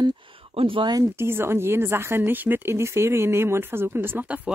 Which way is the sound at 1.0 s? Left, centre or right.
Right.